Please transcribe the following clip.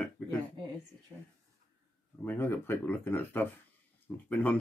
Because, Yeah, it is the truth. I mean, I got people looking at stuff that's been on.